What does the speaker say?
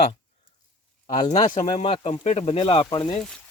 હાલના સમયમાં કમ્પ્લીટ બનેલા આપણને.